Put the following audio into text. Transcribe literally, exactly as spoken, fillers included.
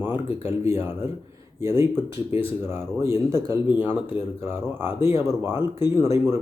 மார்க்க கல்வியாளர் எதை பற்றி பேசுகிறாரோ, எந்த கல்வி ஞானத்தில் இருக்கிறாரோ அதை அவர் வாழ்க்கையில் நடைமுறை.